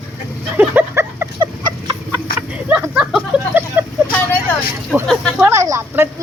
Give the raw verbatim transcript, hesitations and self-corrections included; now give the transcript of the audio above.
Waray la, trip.